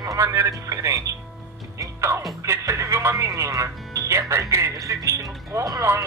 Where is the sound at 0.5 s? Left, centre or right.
Right.